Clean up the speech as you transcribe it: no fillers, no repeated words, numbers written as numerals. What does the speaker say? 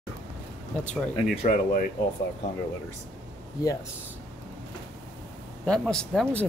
That's right. And you try to light all 5 Congo letters. Yes. That was a